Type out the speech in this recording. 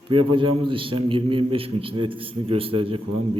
Bu yapacağımız işlem 20-25 gün içinde etkisini gösterecek olan bir